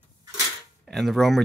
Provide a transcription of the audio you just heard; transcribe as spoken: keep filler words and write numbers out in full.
And the Roamer